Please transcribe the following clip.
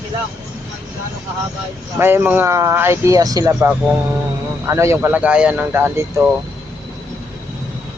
May mga idea sila ba kung ano yung kalagayan ng daan dito.